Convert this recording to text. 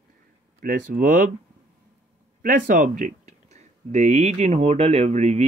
plus verb plus object. They eat in hotel every week.